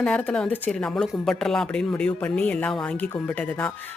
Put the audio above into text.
நேரத்தில் வந்து சரி நம்மளும் கும்பிட்டுறலாம் அப்படின்னு முடிவு பண்ணி எல்லாம் வாங்கி கும்பிட்டது தான்.